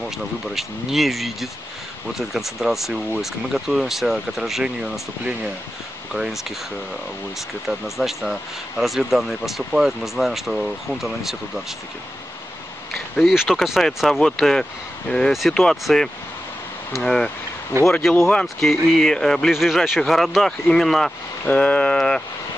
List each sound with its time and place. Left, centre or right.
0.6 s speech: centre
6.1 s speech: centre
7.6 s speech: centre
13.1 s speech: centre
17.7 s speech: right
18.3 s speech: centre
21.5 s speech: centre